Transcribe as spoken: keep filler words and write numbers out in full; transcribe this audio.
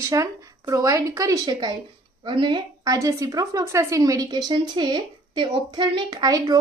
Provide કરી શકાય. અને આ જે સિપ્રોફ્લોક્સાસિન મેડિકેશન છે તે ઓપ્થેલ્મિક આઈ ડ્રોપ.